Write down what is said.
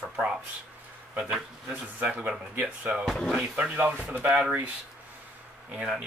For props. But this is exactly what I'm going to get. So I need $30 for the batteries, and I need